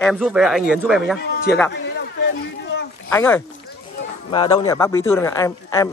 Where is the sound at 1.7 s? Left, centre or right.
Left.